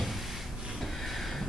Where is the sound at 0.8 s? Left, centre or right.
Centre.